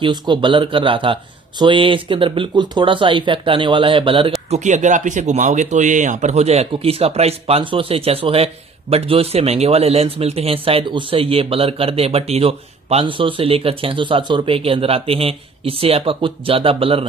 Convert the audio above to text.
कि उसको ब्लर कर रहा था। सो ये इसके अंदर बिल्कुल थोड़ा सा इफेक्ट आने वाला है ब्लर का, क्योंकि अगर आप इसे घुमाओगे तो ये यहाँ पर हो जाएगा, क्योंकि इसका प्राइस 500 से 600 है, बट जो इससे महंगे वाले लेंस मिलते हैं शायद उससे ये ब्लर कर दे, बट ये जो 500 से लेकर 600-700 रुपए के अंदर आते हैं इससे आपका कुछ ज्यादा ब्लर।